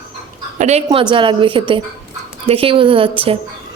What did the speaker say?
অনেক মজা লাগবে খেতে, দেখেই বোঝা যাচ্ছে।